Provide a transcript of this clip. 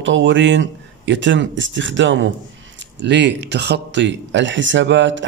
المطورين يتم استخدامه لتخطي الحسابات.